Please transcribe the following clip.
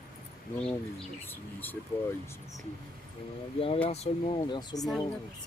Non, non, mais il sait pas, il s'en fout. Viens, viens seulement, viens seulement.